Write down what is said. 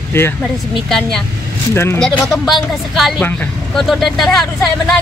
Iya. Meresmikannya. Dan jadi kotong bangga sekali. Bangga. Kotong dan terharu, saya menangis.